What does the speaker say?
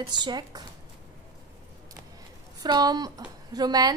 Let's check. From Romance.